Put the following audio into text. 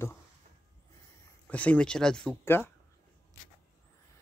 Questa invece è la zucca.